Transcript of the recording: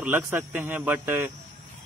लग सकते हैं, बट।